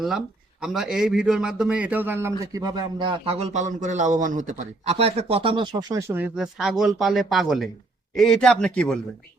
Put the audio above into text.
জানলাম। আমরা এই ভিডিওর মাধ্যমে এটাও জানলাম যে কিভাবে আমরা ছাগল পালন করে লাভবান হতে পারি। আপা, একটা কথা আমরা সবসময় শুনি যে ছাগল পালে পাগলে, এটা আপনি কি বলবেন?